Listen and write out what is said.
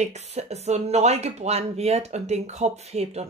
So neu geboren wird und den Kopf hebt und